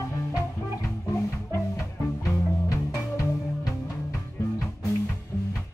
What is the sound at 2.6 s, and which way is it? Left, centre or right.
Music, left.